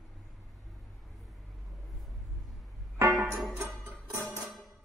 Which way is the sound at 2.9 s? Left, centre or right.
Right.